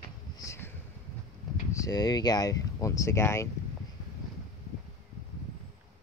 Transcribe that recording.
So here we go, once again.